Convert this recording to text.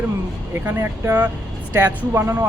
এখানে একটা স্ট্যাচু বানানো।